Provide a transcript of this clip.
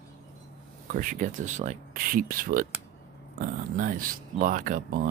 Of course, you got this like sheep's foot, nice lockup on.